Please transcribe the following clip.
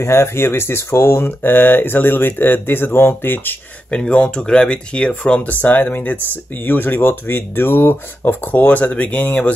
We have here with this phone is a little bit a disadvantage when we want to grab it here from the side. I mean, it's usually what we do. Of course, at the beginning I was